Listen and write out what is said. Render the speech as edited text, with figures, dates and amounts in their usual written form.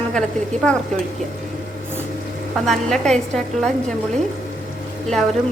കലത്തിലേക്ക് പകർത്തി ഒഴിക്കുക. അപ്പം നല്ല ടേസ്റ്റായിട്ടുള്ള ഇഞ്ചിപ്പുളി എല്ലാവരും.